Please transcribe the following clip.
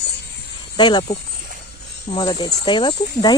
Дай лапу. Молодець, дай лапу, дай.